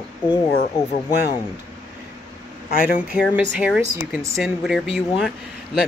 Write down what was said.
or overwhelmed. I don't care, Miss Harris. You can send whatever you want. Let